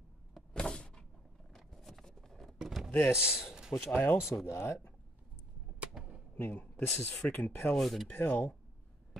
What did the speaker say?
This, which I also got. I mean, this is freaking paler than pill.